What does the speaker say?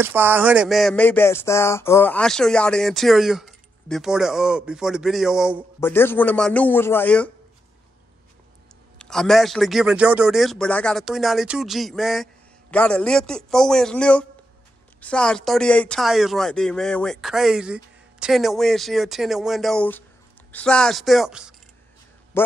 S500, man, Maybach style. I show y'all the interior before the video over. But this one of my new ones right here. I'm actually giving JoJo this, but I got a 392 Jeep, man. Got it lifted, 4-inch lift, size 38 tires right there, man. Went crazy. Tinted windshield, tinted windows, side steps. But